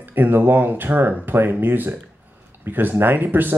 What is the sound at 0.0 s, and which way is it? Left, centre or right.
Speech, right.